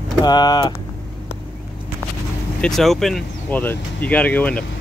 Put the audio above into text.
It's open. Well, you got to go in the